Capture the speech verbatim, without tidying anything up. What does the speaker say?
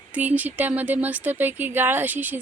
तीन शिट्ट्यामध्ये मस्तपैकी गाळ अशी शिज.